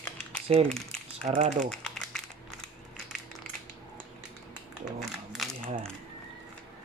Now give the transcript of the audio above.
Sealed, sarado. Ito, abrihan.